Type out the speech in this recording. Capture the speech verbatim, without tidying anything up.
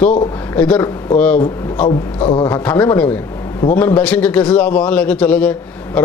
तो इधर थाने बने हुए हैं, वुमेन बैशिंग के केसेस आप वहाँ लेके चले जाए। और।